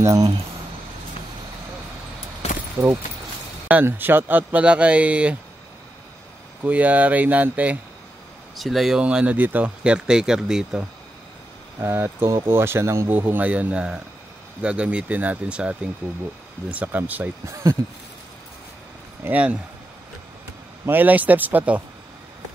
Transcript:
Ng rope. Ayan, shout out pala kay Kuya Reynante. Sila yung ano dito, caretaker dito. At kumukuha siya ng buho ngayon na gagamitin natin sa ating kubo dun sa campsite. Ayan. Mga ilang steps pa to?